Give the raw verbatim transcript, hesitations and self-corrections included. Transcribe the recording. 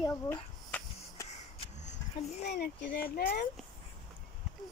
Bu. Hadi Zeynep, gidelim.